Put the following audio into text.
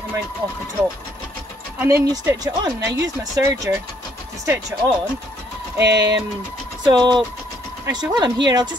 And went off the top. And then you stitch it on. And I used my serger to stitch it on. So actually while I'm here, I'll just